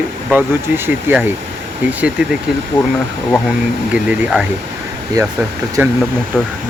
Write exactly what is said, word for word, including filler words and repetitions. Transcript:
बाजूची शेती आहे, ही शेती देखील पूर्ण वाहून गेलेली आहे. हे असं प्रचंड मोठं.